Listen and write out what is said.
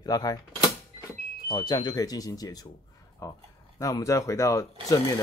拉开，好，这样就可以进行解除。好，那我们再回到正面的。